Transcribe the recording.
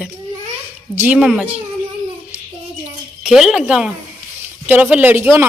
जी मम्मा जी, खेलण लगा वां। चलो फिर लड़ियो ना।